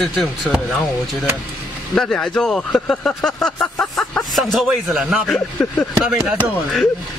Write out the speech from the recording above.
这种车的，然后我觉得，那你还坐？上错位置了，那边才坐。